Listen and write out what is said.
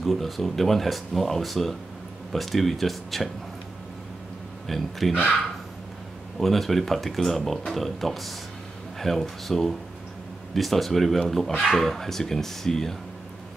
Good also. That one has no ulcer, but still we just check and clean up. Owner is very particular about the dog's health, so this dog is very well looked after, as you can see.